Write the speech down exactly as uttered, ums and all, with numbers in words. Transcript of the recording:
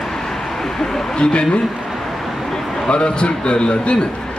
Gideni aratır derler, değil mi?